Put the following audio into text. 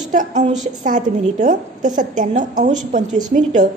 अंश 7 मिनिटं तर 97 अंश 25 मिनिटं.